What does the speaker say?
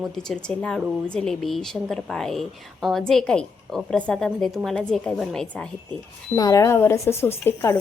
मोतीचूरचे लाडू, जिलेबी, शंकरपाळे, जे काही प्रसादामध्ये तुम्हाला जे काही बनवायचं आहे ते. नारळावर असं स्वस्तिक काढून.